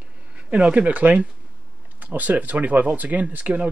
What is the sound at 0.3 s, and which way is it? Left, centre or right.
Speech, right.